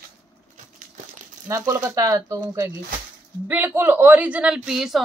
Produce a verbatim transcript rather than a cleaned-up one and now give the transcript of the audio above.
ना कोलकाता तो कहेगी, बिल्कुल ओरिजिनल पीस।